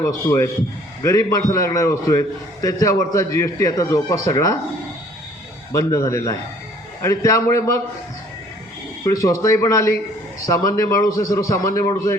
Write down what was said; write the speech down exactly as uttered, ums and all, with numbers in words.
वस्तू आहेत, गरीब माणसाला लागणाऱ्या वस्तू आहेत, त्याच्यावरचा G S T आता जवळपास सगळा बंद झालेला आहे. आणि त्यामुळे मग थोडी स्वस्ताही पण आली. सामान्य माणूस आहे, सर्वसामान्य माणूस आहे.